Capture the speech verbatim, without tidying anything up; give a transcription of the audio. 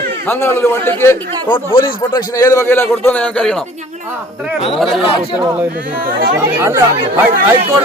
അങ്ങനെയുള്ളൊരു വണ്ടിക്ക് police protection ഏത് വകയിലാണ് കൊടുത്തതെന്ന് ഞങ്ങൾക്ക് അറിയണം. അല്ല, ഹൈ- ഹൈക്കോടതി.